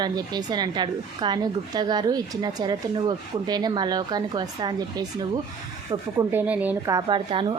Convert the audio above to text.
అని చెప్పేసి అని అంటాడు. కానీ గుప్తా గారు ఇచ్చిన షరతు నువ్వు ఒప్పుకుంటేనే మా లోకానికి వస్తా అని చెప్పేసి, నువ్వు ఒప్పుకుంటేనే నేను కాపాడుతాను.